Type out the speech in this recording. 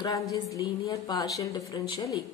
Lagrange's linear partial differential.